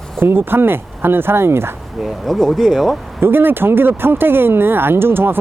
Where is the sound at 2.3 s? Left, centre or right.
Centre.